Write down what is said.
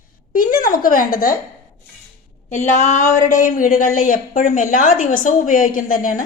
പിന്നെ നമുക്ക് വേണ്ടത് എല്ലാവരുടെയും വീടുകളിൽ എപ്പോഴും എല്ലാ ദിവസവും ഉപയോഗിക്കുന്നത് തന്നെയാണ്.